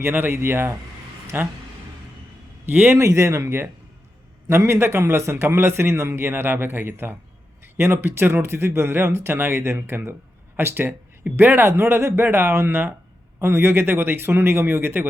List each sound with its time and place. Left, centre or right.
0.0 s a man's voice: right
2.6 s a man's voice: right
3.0 s a man's voice: right